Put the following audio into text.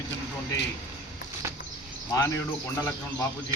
ఇచ్చినటువంటి మహనీయుడు కొండ లక్ష్మణ్ బాపూజీ.